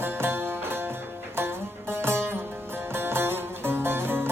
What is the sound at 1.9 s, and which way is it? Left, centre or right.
Music, right.